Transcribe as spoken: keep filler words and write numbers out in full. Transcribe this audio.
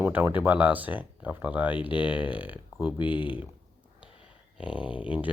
মোটামুটি ভালো আছে, আপনারা আইলে খুবই এনজয়।